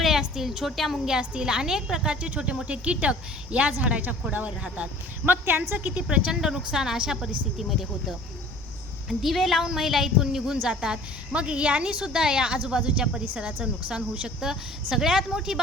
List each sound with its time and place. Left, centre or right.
0.0 s a woman's voice: centre